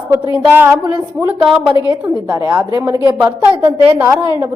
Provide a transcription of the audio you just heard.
ಆಸ್ಪತ್ರೆಯಿಂದ ಆಂಬ್ಯುಲೆನ್ಸ್ ಮೂಲಕ ಮನೆಗೆ ತಂದಿದ್ದಾರೆ. ಆದರೆ ಮನೆಗೆ ಬರ್ತಾ ಇದ್ದಂತೆ ನಾರಾಯಣ್ ಅವರು.